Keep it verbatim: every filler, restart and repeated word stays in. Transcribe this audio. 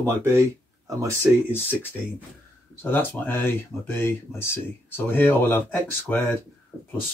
My B, and my C is sixteen. So that's my A, my B, my C. So here I will have x squared plus